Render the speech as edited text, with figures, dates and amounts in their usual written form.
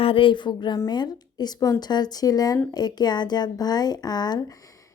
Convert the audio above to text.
আর এই প্রোগ্রামের স্পন্সর ছিলেন একে আজাদ ভাই আর।